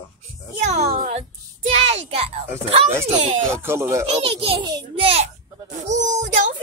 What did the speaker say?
Yo, Daddy got That's the color that other He didn't get his neck pulled off.